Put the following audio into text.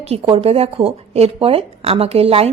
কি করবে দেখো, এরপরে আমাকে লাইন।